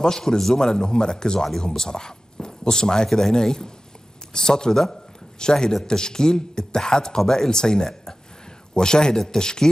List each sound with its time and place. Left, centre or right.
0.0 s speech: centre